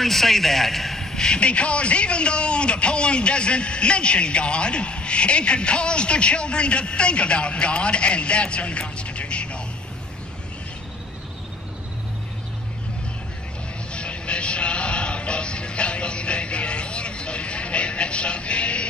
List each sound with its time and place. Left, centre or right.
0.0 s a man's voice: centre
1.2 s a man's voice: left
13.9 s music: left